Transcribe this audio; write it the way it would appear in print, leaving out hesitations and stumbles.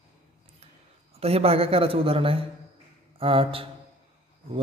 आता हे भागाकाराचं उदाहरण आहे. 8.